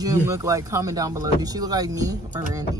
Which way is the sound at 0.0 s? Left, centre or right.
Centre.